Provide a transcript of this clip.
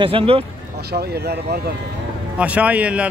84? Aşağı yerləri var qardaş. Aşağı yerlər.